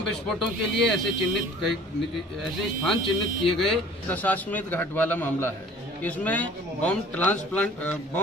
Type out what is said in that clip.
विस्फोटों के लिए ऐसे स्थान चिन्हित किए गए। दशाश्वमेध घाट वाला मामला है, इसमें बम।